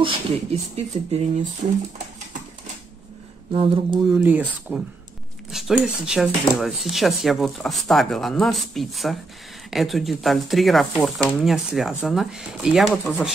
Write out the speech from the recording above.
Ушки и спицы перенесу на другую леску. Что я сейчас делаю? Сейчас я вот оставила на спицах эту деталь, 3 раппорта у меня связано, и я вот возвращаюсь.